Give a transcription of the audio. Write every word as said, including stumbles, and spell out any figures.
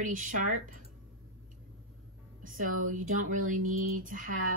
Pretty sharp, so you don't really need to have